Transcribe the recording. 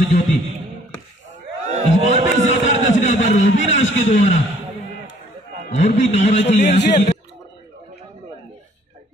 ज्योति इस बार भी जबरदस्त पर अविनाश के द्वारा और भी 9 रन।